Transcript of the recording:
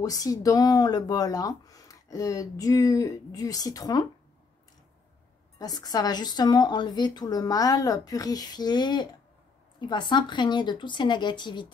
Aussi dans le bol, hein, du citron, parce que ça va justement enlever tout le mal, purifier, il va s'imprégner de toutes ces négativités.